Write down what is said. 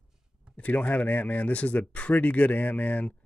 If you don't have an Ant-Man, this is a pretty good Ant-Man.